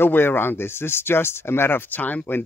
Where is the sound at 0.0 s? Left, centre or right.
Left.